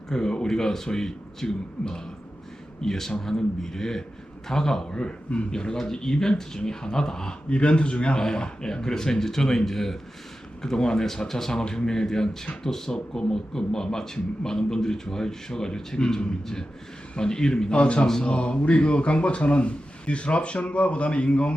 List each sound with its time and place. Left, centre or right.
0.1 s a man's voice: left
2.8 s a man's voice: centre
7.5 s speech: left
8.2 s a man's voice: left
10.6 s a man's voice: left
11.0 s a man's voice: centre
17.7 s speech: left
18.0 s a man's voice: left
18.3 s speech: left